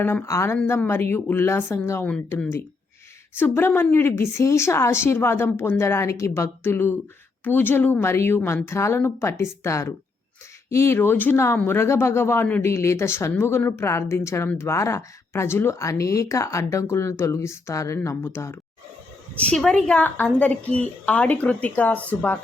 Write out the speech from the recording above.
ఆనందం మరియు ఉల్లాసంగా ఉంటుంది. సుబ్రహ్మణ్యుడి విశేష ఆశీర్వాదం పొందడానికి భక్తులు పూజలు మరియు మంత్రాలను పఠిస్తారు. ఈ రోజున మురుగ భగవానుడి లేదా షణ్ముఖను ప్రార్థించడం ద్వారా ప్రజలు అనేక అడ్డంకులను తొలగిస్తారని నమ్ముతారు. చివరిగా అందరికీ ఆడి కృతిక.